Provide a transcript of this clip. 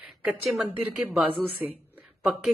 कच्चे मंदिर के बाजू से पक्के।